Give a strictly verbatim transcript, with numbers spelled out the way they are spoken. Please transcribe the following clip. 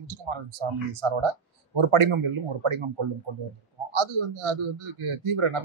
முத்துக்குமார சாமி சாரோட ஒரு படிமம் வெல்லும் ஒரு படிமம் கொல்லும் கொண்டு வந்திருக்கோம். அது வந்து அது வந்து தீவிர.